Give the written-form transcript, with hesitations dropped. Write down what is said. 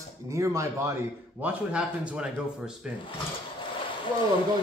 Near my body. Watch what happens when I go for a spin. Whoa, I'm going.